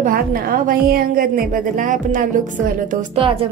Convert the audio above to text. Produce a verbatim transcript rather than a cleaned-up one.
भागना, वहीं अंगद ने बदला अपना look. So hello दोस्तों, आज हम।